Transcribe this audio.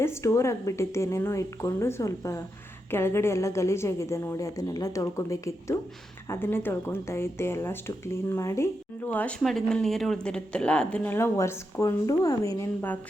Store ಆಗಿಬಿಟ್ಟಿತ್ತು ಏನೇನೋ ಇಟ್ಕೊಂಡು. ಸ್ವಲ್ಪ ಕೆಳಗಡೆ ಎಲ್ಲ ಗಲೀಜಾಗಿದೆ ನೋಡಿ, ಅದನ್ನೆಲ್ಲ ತೊಳ್ಕೊಬೇಕಿತ್ತು. ಅದನ್ನೇ ತೊಳ್ಕೊತಾ ಇದ್ದೆ. ಎಲ್ಲ ಅಷ್ಟು ಕ್ಲೀನ್ ಮಾಡಿ, ಅಂದರೆ ವಾಶ್ ಮಾಡಿದ್ಮೇಲೆ ನೀರು ಉಳಿದಿರುತ್ತಲ್ಲ, ಅದನ್ನೆಲ್ಲ ಒರೆಸ್ಕೊಂಡು ಅವೇನೇನು ಬಾಕ್ಸ್.